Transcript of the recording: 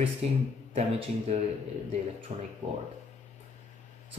Risking damaging the electronic board. So